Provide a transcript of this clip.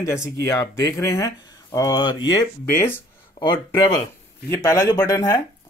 जैसे कि आप देख रहे हैं। और ये बेस और ट्रेबल, ये पहला जो बटन है।